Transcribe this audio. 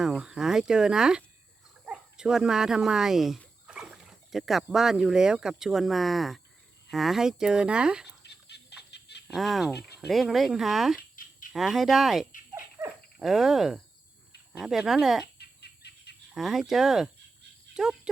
อ้าวหาให้เจอนะ ชวนมาทำไม จะกลับบ้านอยู่แล้วกลับชวนมา หาให้เจอนะ อ้าวเร่งเร่งหา หาให้ได้ เออ หาแบบนั้นแหละ หาให้เจอ จุ๊บ